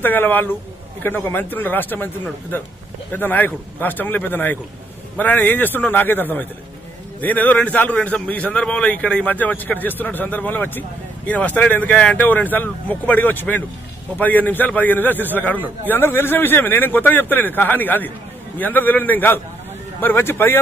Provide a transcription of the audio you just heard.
గల వాళ్ళు ఇక్కడ ఒక మంత్రి ఉన్నాడు, రాష్ట్ర మంత్రి ఉన్నాడు, పెద్ద పెద్ద నాయకుడు, రాష్ట్రంలో పెద్ద నాయకుడు. మరి ఆయన ఏం చేస్తుండో నాకైతే అర్థమైతలేదు. నేను ఏదో రెండు సార్లు ఈ సందర్భంలో ఇక్కడ ఈ మధ్య వచ్చి ఇక్కడ చేస్తున్న సందర్భంలో వచ్చి ఈయన వస్తాడు ఎందుకంటే ఓ 2 సార్లు మొక్కుబడిగా వచ్చిపోయిండు. ఓ 15 నిమిషాలు సిరిసిల్ల కాడు ఉన్నాడు. ఇది అందరికీ తెలిసిన విషయమే, నేనేం కొత్తగా చెప్తలేను, కహాని కాదు, మీ అందరూ తెలియదు ఏం కాదు. మరి వచ్చి 15